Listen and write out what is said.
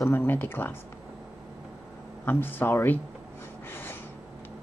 A magnetic clasp. I'm sorry.